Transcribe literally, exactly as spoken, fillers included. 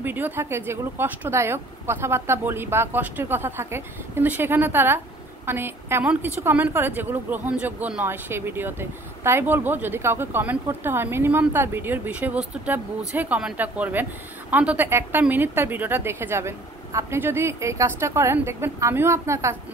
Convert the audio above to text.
Video থাকে যেগুলো কষ্টদায়ক কথাবার্তা বলি বা কষ্টের কথা থাকে, কিন্তু সেখানে তারা মানে এমন কিছু কমেন্ট করে যেগুলো গ্রহণযোগ্য নয় সেই ভিডিওতে। তাই বলবো, যদি কাউকে কমেন্ট করতে হয় মিনিমাম তার ভিডিওর বিষয়বস্তুটা বুঝে কমেন্টটা করবেন, অন্তত একটা মিনিট তার ভিডিওটা দেখে যাবেন। আপনি যদি এই কাজটা করেন দেখবেন আমিও আপনার কাজ।